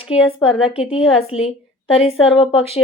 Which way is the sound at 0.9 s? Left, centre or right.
Left.